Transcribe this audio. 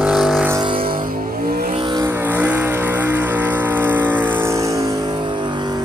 (no speech)